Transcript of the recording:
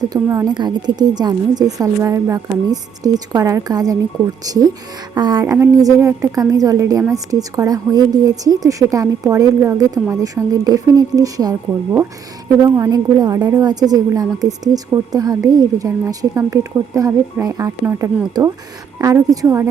তো তোমরা অনেক আগে থেকেই জানো যে সালোয়ার বা কামিজ স্টিচ করার কাজ আমি করছি। আর আমার নিজেরও একটা কামিজ অলরেডি আমার স্টিচ করা হয়ে গিয়েছে, তো সেটা আমি পরের ব্লগে তোমাদের সঙ্গে ডেফিনেটলি শেয়ার করব। এবং অনেকগুলো অর্ডারও আছে যেগুলো আমাকে স্টিচ করতে হবে, এই রোজার মাসে কমপ্লিট করতে হবে, প্রায় 8-9টার মতো। আরও কিছু অর্ডার।